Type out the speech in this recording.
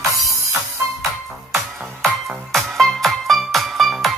(no speech)